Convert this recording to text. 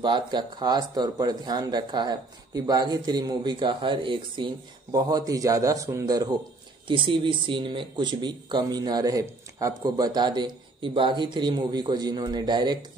बात का खास तौर पर ध्यान रखा है कि बागी 3 मूवी का हर एक सीन बहुत ही ज़्यादा सुंदर हो, किसी भी सीन में कुछ भी कमी ना रहे। आपको बता दें कि बागी 3 मूवी को जिन्होंने डायरेक्ट